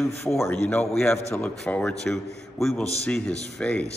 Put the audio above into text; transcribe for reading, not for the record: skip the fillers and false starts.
4, you know what we have to look forward to? We will see his face.